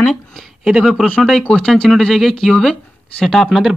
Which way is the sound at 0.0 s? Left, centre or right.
Centre.